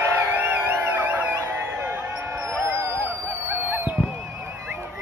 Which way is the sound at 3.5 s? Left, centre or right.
Right.